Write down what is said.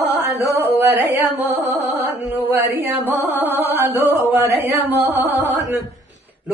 Lo were yeman, were yeman, lo were yeman.